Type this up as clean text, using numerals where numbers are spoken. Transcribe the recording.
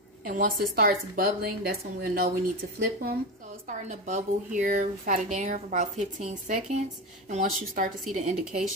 And once it starts bubbling, that's when we'll know we need to flip them. So it's starting to bubble here. We've had it in here for about 15 seconds. And once you start to see the indication